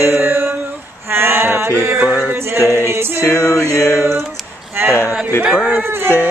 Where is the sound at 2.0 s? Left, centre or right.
Centre.